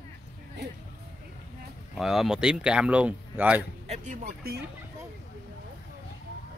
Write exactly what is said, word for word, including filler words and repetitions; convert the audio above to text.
Trời ơi, màu tím cam luôn. Rồi. Em yêu màu tím.